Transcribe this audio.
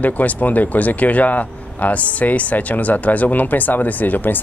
Corresponder, coisa que eu já há 6, 7 anos atrás eu não pensava desse jeito, eu pensava.